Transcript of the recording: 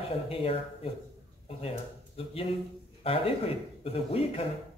Here is container. Inadequate, we can.